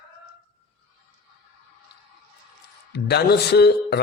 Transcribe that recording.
தனுசு.